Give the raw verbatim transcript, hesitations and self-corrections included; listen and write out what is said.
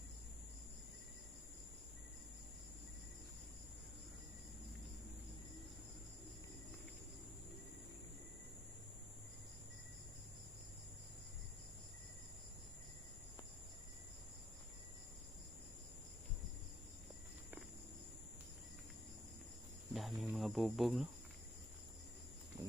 Daming mga bubog, no?